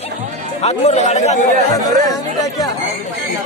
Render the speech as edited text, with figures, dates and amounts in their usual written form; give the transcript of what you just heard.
हात मोर.